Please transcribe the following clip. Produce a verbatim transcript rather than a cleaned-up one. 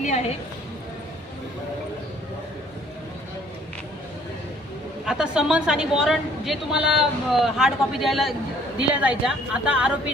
आहे. आता समन्स आणि वॉरंट जे तुम्हाला हार्ड कॉपी द्यायला दिल्या जायच्या, आता आरोपी.